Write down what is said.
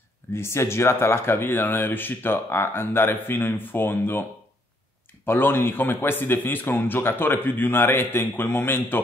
Gli si è girata la caviglia, non è riuscito a andare fino in fondo. Palloni come questi definiscono un giocatore più di una rete. In quel momento.